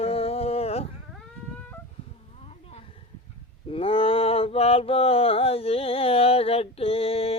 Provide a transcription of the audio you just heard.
நான் பால் போசி கட்டி.